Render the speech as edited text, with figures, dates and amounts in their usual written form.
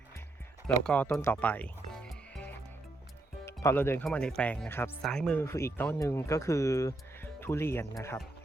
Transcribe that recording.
แล้วก็ต้นต่อไป พอเราเดินเข้ามาในแปลงนะครับ ซ้ายมือคืออีกต้นหนึ่งก็คือทุเรียนนะครับ